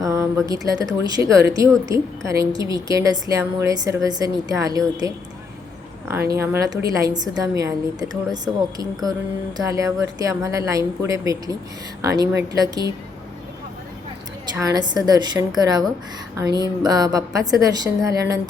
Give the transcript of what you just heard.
बघितलं तर थोडीशी गर्दी होती, कारण की वीकेंड असल्यामुळे सर्वजण इथे आले होते आणि आम्हाला थोडी लाईनसुद्धा मिळाली. तर थोडंसं वॉकिंग करून झाल्यावरती आम्हाला लाईन पुढे भेटली आणि म्हटलं की छान असं दर्शन करावं आणि बाप्पाचं दर्शन झाल्यानंतर.